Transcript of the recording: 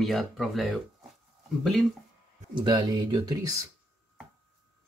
Я отправляю блин. Далее идет рис.